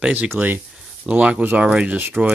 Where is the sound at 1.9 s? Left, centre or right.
Right.